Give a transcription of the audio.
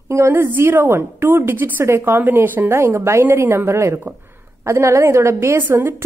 இங்க வந்து 0 1 2 டிஜிட்ஸுடைய காம்பினேஷன் தான் இங்க பைனரி நம்பர்ல இருக்கும். அதனால தான் இதோட பேஸ் வந்து.